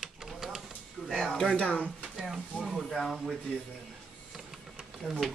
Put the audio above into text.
Going up? Go down. Going down. Down. We'll go down with you then. Then we'll.